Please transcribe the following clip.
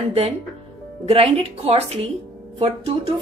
And then grind it coarsely for 2 to